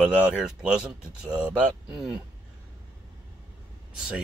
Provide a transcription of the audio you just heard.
Weather out here is pleasant. It's about, say